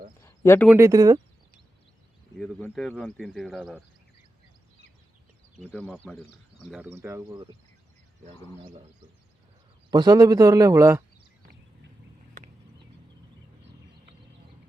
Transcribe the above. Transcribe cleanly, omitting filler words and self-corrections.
ಎಷ್ಟು ಗುಂಟೆ ಐತ್ರಿ ಇದು? ಇದು ಗುಂಟೆ ಒಂದು 3 ಗಿಡ ಅದಾವ ರೀ. ಗುಂಟೆ ಮಾಪ್ ಮಾಡಿಲ್ಲ ರೀ. ಒಂದು 2 ಗುಂಟೆ ಆಗ್ಬೋದು ರೀ, 2 ಮೇಲೆ ಆಗ್ತದೆ. ಪಸಂದ ಬಿದ್ದವ್ರಲ್ಲೇ ಹುಳ.